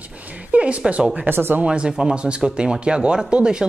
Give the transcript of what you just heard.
E é isso, pessoal. Essas são as informações que eu tenho aqui agora. Tô deixando